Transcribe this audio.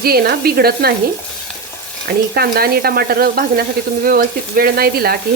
जे आहे ना बिघडत नाही. आणि कांदा आणि टमाटर भाजण्यासाठी तुम्ही व्यवस्थित वेळ नाही दिला की.